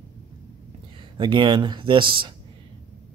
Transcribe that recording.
Again, this